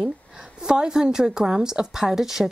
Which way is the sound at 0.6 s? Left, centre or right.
Right.